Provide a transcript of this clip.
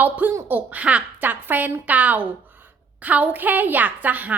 เขาเพิ่งอกหักจากแฟนเก่า เขาแค่อยากจะหา